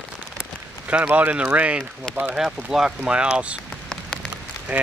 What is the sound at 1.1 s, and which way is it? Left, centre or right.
Speech, right.